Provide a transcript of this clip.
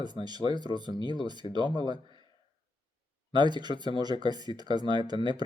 Знайшли, зрозуміли, усвідомили. Навіть якщо це може якась і така, знаєте,